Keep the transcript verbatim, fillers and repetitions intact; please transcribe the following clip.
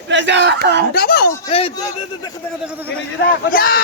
উঠাবো। এই।